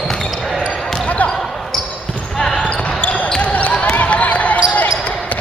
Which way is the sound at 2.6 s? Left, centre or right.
Left.